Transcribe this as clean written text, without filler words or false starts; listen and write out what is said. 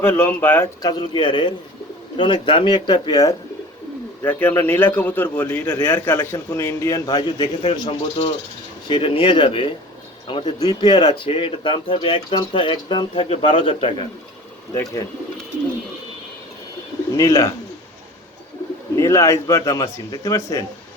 লম্বা কাজল গিয়ারের, এটা অনেক দামি একটা পেয়ার, যাকে আমরা নীলা কবুতর বলি। এটা রেয়ার কালেকশন, কোনো ইন্ডিয়ান ভাই যদি দেখে থাকেন সম্ভবত সেটা নিয়ে যাবে। আমাদের দুই পেয়ার আছে, এটার দাম থাকবে একদম থাকবে 12,000 টাকা। দেখেন নীলা নীলা আইসবার দামাসিন, দেখতে পাচ্ছেন?